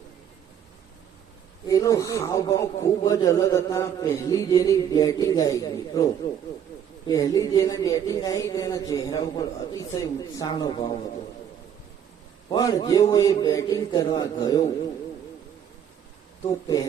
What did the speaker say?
એનો હાવભાવ ખૂબ જ અલગ હતા. પહેલી જેની બેટિંગ આવી મિત્રો, પહેલી જેને બેટિંગ આવી તો એના ચહેરા ઉપર અતિશય ઉત્સાહનો ભાવ હતો. પણ જેવો એ બેટિંગ કરવા ગયો તો.